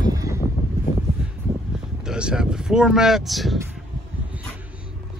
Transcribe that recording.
Does have the floor mats.